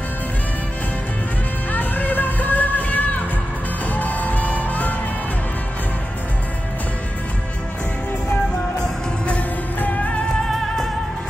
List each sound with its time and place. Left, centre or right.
1.7 s music: left
9.3 s music: left